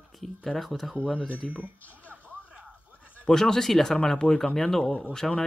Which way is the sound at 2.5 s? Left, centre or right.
Right.